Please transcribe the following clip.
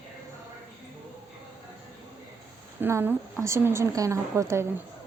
ನಾನು ಹಸಿಮೆಣ್ಸಿನ್ಕಾಯಿನ ಹಾಕ್ಕೊಳ್ತಾ ಇದ್ದೀನಿ.